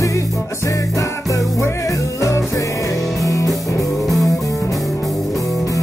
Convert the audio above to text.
I stick by the willow tree.